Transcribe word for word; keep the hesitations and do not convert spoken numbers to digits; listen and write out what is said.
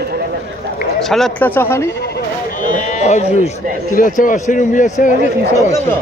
شحال هاد ثلاثة خالي؟ جوج ثلاثة وعشرين ومئتين، هذه خمسة وعشرين.